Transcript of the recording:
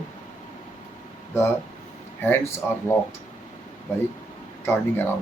The hands are locked by turning around.